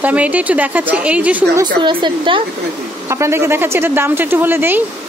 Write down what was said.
তো আমি এটা একটু দেখাচ্ছি। এই যে সুন্দর সুরা সেটটা আপনাদেরকে দেখাচ্ছি, এটার দামটা একটু বলে দেই।